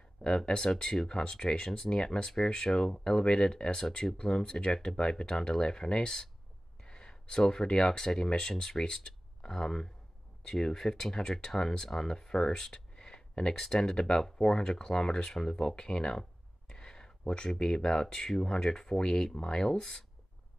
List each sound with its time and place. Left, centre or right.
0.5 s speech: centre
13.6 s speech: centre